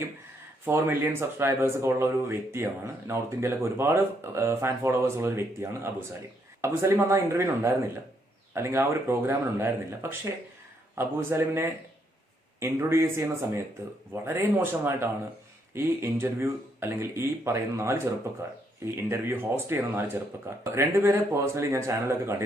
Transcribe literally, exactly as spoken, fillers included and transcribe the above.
Four million subscribers ഒക്കെ ഉള്ള ഒരു വ്യക്തിയാണ്. നോർത്ത് ഇന്ത്യയിലൊക്കെ ഒരുപാട് ഫാൻ ഫോളോവേഴ്സ് ഉള്ള ഒരു വ്യക്തിയാണ് അബു സലീം. അബു സലീം അന്ന് ആ ഇന്റർവ്യൂവിൽ ഉണ്ടായിരുന്നില്ല, അല്ലെങ്കിൽ ആ ഒരു പ്രോഗ്രാമിൽ ഉണ്ടായിരുന്നില്ല. പക്ഷേ അബു സലീമിനെ ഇൻട്രൊഡ്യൂസ് ചെയ്യുന്ന സമയത്ത് വളരെ മോശമായിട്ടാണ് ഈ ഇന്റർവ്യൂ, അല്ലെങ്കിൽ ഈ പറയുന്ന നാല് ചെറുപ്പക്കാർ, ഈ ഇന്റർവ്യൂ ഹോസ്റ്റ് ചെയ്യുന്ന നാല് ചെറുപ്പക്കാർ, രണ്ടുപേരെ പേഴ്സണലി ഞാൻ ചാനലൊക്കെ കണ്ടിട്ടുണ്ട്.